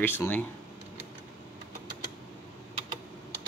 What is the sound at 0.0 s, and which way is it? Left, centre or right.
Speech, centre.